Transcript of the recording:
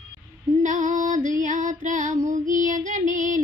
నాదు యాత్ర ముగియగనే.